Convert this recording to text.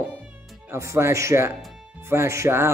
a fascia